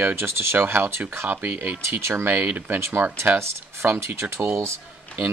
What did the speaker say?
Just to show how to copy a teacher-made benchmark test from Teacher Tools.